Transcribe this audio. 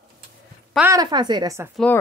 Para fazer essa flor,